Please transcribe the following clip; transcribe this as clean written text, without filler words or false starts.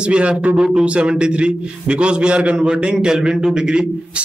We have to do 273 because we are converting Kelvin to degree.